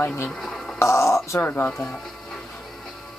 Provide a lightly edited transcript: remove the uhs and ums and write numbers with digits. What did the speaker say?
Lightning. Sorry about that.